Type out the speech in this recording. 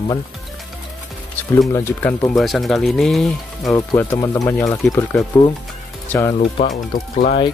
Sebelum melanjutkan pembahasan kali ini, buat teman-teman yang lagi bergabung, jangan lupa untuk like,